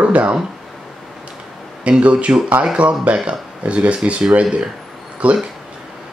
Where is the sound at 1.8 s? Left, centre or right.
Right.